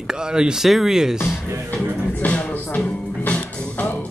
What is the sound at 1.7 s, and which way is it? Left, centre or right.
Music, left.